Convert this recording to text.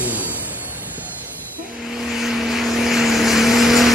(no speech)